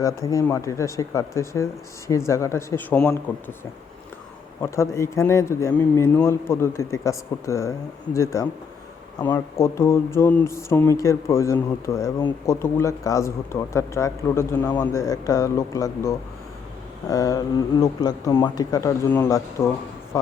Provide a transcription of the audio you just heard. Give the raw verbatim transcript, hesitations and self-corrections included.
থেকে মাটিটা সে কাটতেছে, সে জায়গাটা সে সমান করতেছে। অর্থাৎ এইখানে যদি আমি ম্যানুয়াল পদ্ধতিতে কাজ করতে যেতাম, আমার কতজন শ্রমিকের প্রয়োজন হতো এবং কতগুলা কাজ হতো। অর্থাৎ ট্রাক লোডের জন্য আমাদের একটা লোক লাগতো, লোক লাগতো, মাটি কাটার জন্য লাগতো।